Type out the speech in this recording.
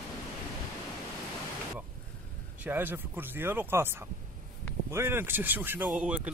شي حاجة في الكرش ديالو قاصحة، بغينا نكتشفوا شنو هو واكل.